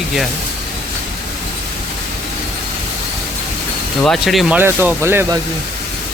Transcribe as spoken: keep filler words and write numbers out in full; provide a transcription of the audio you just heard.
ગયા છે. વાછડી મળે તો ભલે, બાકી.